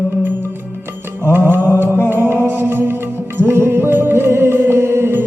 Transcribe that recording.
आकाशी झेप घेरे.